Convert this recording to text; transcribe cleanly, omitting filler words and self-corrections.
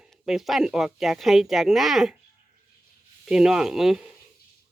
ไปฟันออกจากไฮ่จากนา พี่น้องมึง